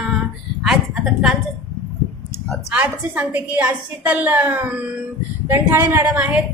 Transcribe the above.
आज आता कालचं आजचे सांगते की आज शीतल कंठाळे मॅडम आहेत.